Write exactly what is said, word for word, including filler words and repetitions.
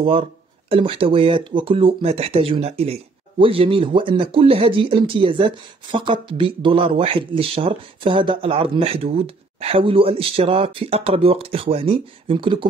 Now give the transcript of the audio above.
المحتويات وكل ما تحتاجون إليه. والجميل هو أن كل هذه الامتيازات فقط بدولار واحد للشهر، فهذا العرض محدود. حاولوا الاشتراك في أقرب وقت إخواني. يمكنكم.